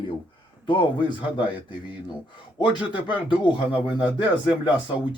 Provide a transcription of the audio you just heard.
То ви згадаєте війну. Отже, тепер друга новина, де земля.